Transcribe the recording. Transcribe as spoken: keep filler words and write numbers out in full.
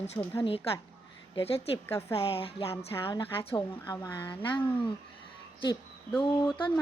ชมเท่านี้ก่อน เดี๋ยวจะจิบกาแฟยามเช้านะคะ ชงเอามานั่ง จิบดูต้นไม้